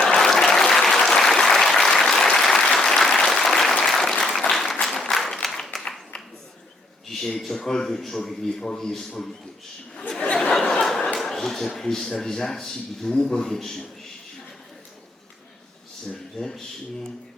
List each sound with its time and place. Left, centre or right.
0.0 s applause: centre
7.1 s a man's voice: centre
10.3 s speech: centre
16.4 s speech: centre